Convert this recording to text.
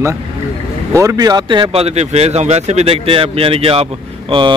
ना। और भी आते हैं पॉजिटिव फेस, हम वैसे भी देखते हैं, यानी कि आप।